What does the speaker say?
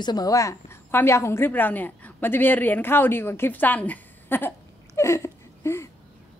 เสมอว่า ความยาวของคลิปเราเนี่ย มันจะมีเหรียญเข้าดีกว่าคลิปสั้น